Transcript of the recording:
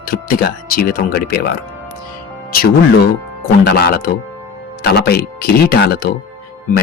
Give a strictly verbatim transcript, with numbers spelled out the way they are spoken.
తృప్తిగా జీవితం గడిపేవారు. చెవుల్లో కుండలాలతో, తలపై కిరీటాలతో.